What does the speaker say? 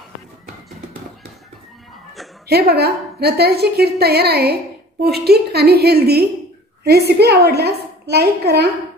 हे बघा, रताळ्याची खीर तयार आहे, पौष्टिक आणि हेल्दी. रेसिपी आवडल्यास लाईक करा.